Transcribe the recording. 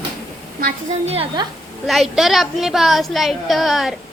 माची समजी आता. लाइटर अपने पास, लाइटर.